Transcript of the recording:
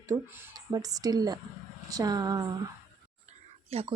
But still ಯಾಕೋ.